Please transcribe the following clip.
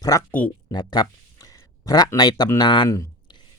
พระกุนะครับ พระในตำนาน